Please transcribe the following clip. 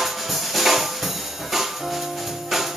(no speech)